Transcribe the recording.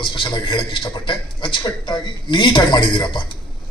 Special ಆಗಿ ಹೇಳಕ್ ಇಷ್ಟಪಟ್ಟೆ. ಅಚ್ಚುಕಟ್ಟಾಗಿ ನೀಟಾಗಿ ಮಾಡಿದ್ದೀರಪ್ಪ.